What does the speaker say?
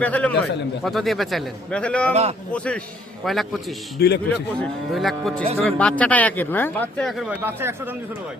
কত দিয়ে বেচাইলেন? বেচালাম 25। কয় লাখ 25? 2 লাখ 25। 2 লাখ 25। তবে বাচ্চাটা একের না? বাচ্চা একের ভাই, বাচ্চা 100 দাম দিছিল ভাই।